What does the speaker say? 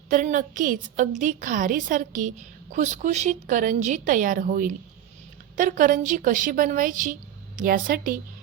तर नक्कीच अगदी खारीसारखी खुसखुशीत करंजी तयार होईल. तर करंजी कशी बनवायची यासाठी